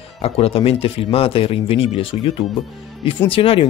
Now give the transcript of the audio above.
Accuratamente filmata e rinvenibile su YouTube, il funzionario.